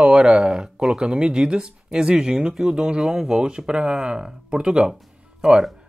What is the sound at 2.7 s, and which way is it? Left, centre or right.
Speech, right.